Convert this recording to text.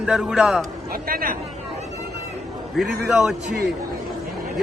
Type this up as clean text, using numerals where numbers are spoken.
అందరూ కూడా విరివిగా వచ్చి.